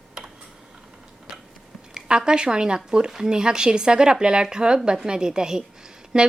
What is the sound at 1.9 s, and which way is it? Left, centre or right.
A woman's voice, right.